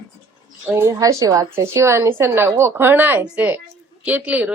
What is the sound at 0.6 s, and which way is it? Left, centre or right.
A woman's voice, centre.